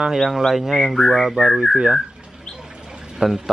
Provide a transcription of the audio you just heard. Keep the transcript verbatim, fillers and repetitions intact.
Yang lainnya yang dua baru itu ya. Tentang.